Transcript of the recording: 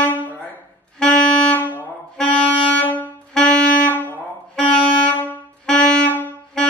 Alright.